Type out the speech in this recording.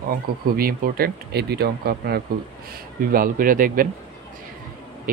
অঙ্ক খুবই ইম্পর্টেন্ট। এই দুইটা অঙ্ক আপনারা খুবই ভালো করে দেখবেন।